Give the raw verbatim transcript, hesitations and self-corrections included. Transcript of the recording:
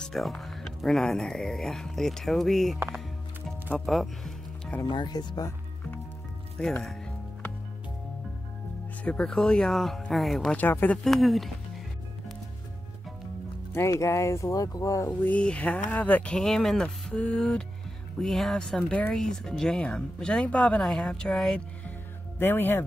Still, we're not in that area. Look at Toby. Up, up. Gotta mark his spot. Look at that. Super cool, y'all. All right, watch out for the food. All right, guys, look what we have that came in the food. We have some berries jam, which I think Bob and I have tried. Then we have